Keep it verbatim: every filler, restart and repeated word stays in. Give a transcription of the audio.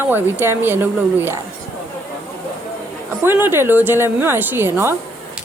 ဝယ်ပြီးတန်းပြီးအလုပ်လုပ်လို့ရတယ်အပွင့်လွတ်တယ်လို့ခြင်းလည်းမမရှိရနော်။